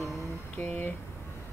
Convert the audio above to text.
K.